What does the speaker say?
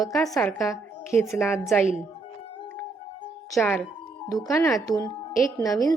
चुंबकासारखा खेचला जाईल. 4. दुकानातून एक नवीन.